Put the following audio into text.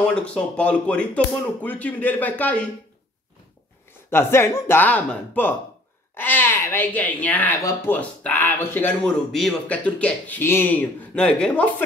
Onda com o São Paulo, o Corinthians tomou no cu e o time dele vai cair. Tá certo? Não dá, mano. Pô. É, vai ganhar, vou apostar, vou chegar no Morumbi, vou ficar tudo quietinho. Não, ele ganha mó.